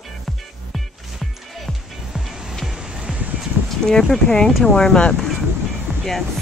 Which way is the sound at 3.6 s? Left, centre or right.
Centre.